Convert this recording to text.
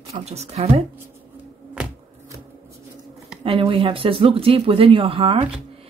I'll just cut it. And we have says, look deep within your heart.